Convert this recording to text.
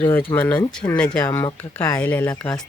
ఈరోజు మనం చిన్న జామ మొక్క కాయలు ఎలా కాస్తాయో.